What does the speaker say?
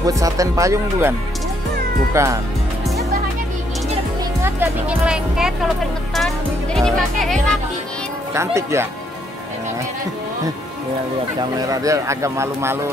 Buat saten payung bukan? Bukan. Dia bahannya dingin, nyerap keringat, gak bikin lengket kalau keringetan. Jadi dipakai enak, dingin. Cantik ya? Ya, lihat kamera dia agak malu-malu.